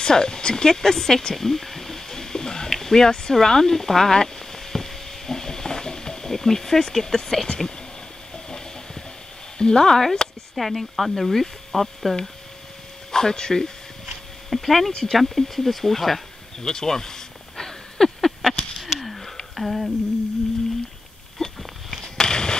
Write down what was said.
So, to get the setting, we are surrounded by... Let me first get the setting. Lars is standing on the roof of the coach roof and planning to jump into this water. It looks warm.